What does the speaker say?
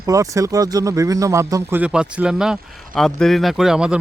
Plot sell করার জন্য বিভিন্ন মাধ্যম খুঁজে পাচ্ছিলেন না, আর দেরি না করে আমাদের।